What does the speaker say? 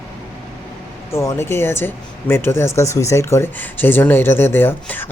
তো অনেকেই আছে মেট্রোতে আজকাল সুইসাইড করে, সেই জন্য এটাতে দেওয়া।